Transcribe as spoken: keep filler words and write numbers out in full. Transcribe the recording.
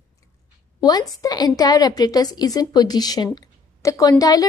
Once the entire apparatus is in position, the condylar